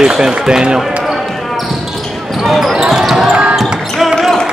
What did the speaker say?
Defense, Daniel.